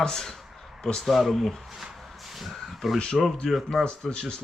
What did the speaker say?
По-старому пройшов 19 число.